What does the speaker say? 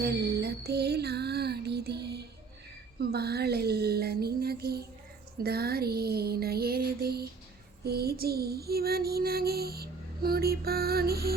ಎಲ್ಲ ತೇಲಾಡಿದೆ, ಬಾಳೆಲ್ಲ ನಿನಗೆ ದಾರೇನ ಎರೆದೆ, ಈ ಜೀವ ನಿನಗೆ ಮುಡಿಪಾಗಿ.